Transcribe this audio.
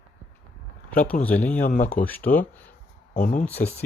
Rapunzel'in yanına koştu. Onun sesi.